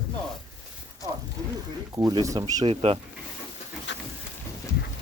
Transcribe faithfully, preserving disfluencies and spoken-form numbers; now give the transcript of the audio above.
Кулі самшита.